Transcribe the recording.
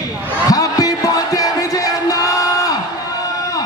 Happy birthday Vijay Anna.